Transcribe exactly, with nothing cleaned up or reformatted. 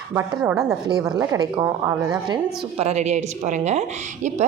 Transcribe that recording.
பட்டரோட அந்த ஃப்ளேவரில் கிடைக்கும். அவ்வளோதான் ஃப்ரெண்ட்ஸ், சூப்பராக ரெடி ஆகிடுச்சு பாருங்கள். இப்போ.